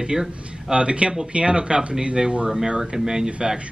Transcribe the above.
Here. The Kimball Piano Company, they were American manufacturer.